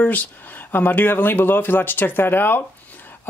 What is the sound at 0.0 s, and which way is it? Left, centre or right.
Speech, left.